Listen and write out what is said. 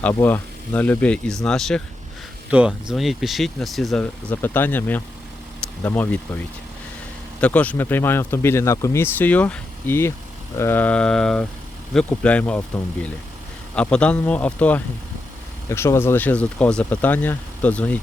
Або на будь-який із наших, то дзвоніть, пишіть, на всі запитання ми дамо відповідь. Також ми приймаємо автомобілі на комісію і викупляємо автомобілі. А по даному авто, якщо у вас залишилось додаткове запитання, то дзвоніть.